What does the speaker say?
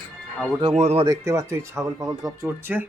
আর ওটার মধ্যে তোমরা দেখতে পাচ্ছ ওই ছাগল ফাগল সব চড়ছে।